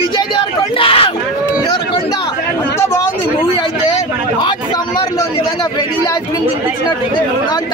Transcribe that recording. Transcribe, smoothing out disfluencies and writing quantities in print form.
విజయ్ దేవరకొండ, దేవరకొండ అంత బాగుంది మూవీ అయితే. హాట్ సమ్మర్ లో నిజంగా vanilla ice cream తినిపించినట్టు. మృణాల్.